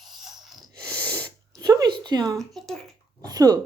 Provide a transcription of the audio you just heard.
Su mu istiyorsun? Su.